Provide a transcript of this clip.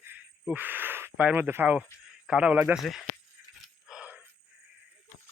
উফ, পায়ের মধ্যে পাও কাটাও লাগতেছে।